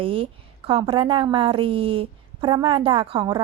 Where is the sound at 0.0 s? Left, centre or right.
Right.